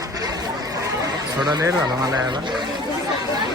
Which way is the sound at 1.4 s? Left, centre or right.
Centre.